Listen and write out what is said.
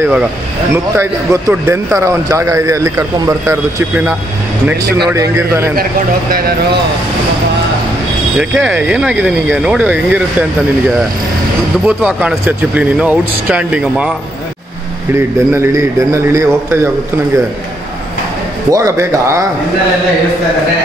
ಇವಾಗ ನುಗ್ತಾ ಇದೆ ಗೊತ್ತು, ಡೆನ್ ಥರ ಒಂದು ಜಾಗ ಇದೆ, ಅಲ್ಲಿ ಕರ್ಕೊಂಡ್ ಬರ್ತಾ ಇರೋದು ಚಿಪ್ಲಿನ. ನೆಕ್ಸ್ಟ್ ನೋಡಿ ಹೆಂಗಿರ್ತಾನೆ ಅಂತ. ಕರ್ಕೊಂಡು ಹೋಗ್ತಾ ಇದ್ದಾರೋ. ಯಾಕೆ ಏನಾಗಿದೆ ನಿಂಗೆ? ನೋಡಿ ಇವಾಗ ಹೆಂಗಿರುತ್ತೆ ಅಂತ ನಿನಗೆ. ಅದ್ಭುತವಾಗಿ ಕಾಣಿಸ್ತೀಯ ಚಿಪ್ಲಿ ನೀನು, ಔಟ್ಸ್ಟ್ಯಾಂಡಿಂಗ್ ಅಮ್ಮ. ಇಳಿ ಡೆನ್ನಲ್ಲಿ ಇಳಿ, ಡೆನ್ನಲ್ಲಿ ಇಳಿ, ಹೋಗ್ತಾ ಇದೆಯಾ ಗೊತ್ತು ನನಗೆ. ಹೋಗ ಬೇಗ. ಇಳಿಸ್ತಾ ಇದ್ದಾರೆ.